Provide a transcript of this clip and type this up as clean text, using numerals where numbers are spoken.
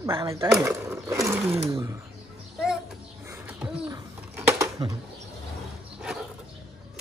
បានហើយតើ។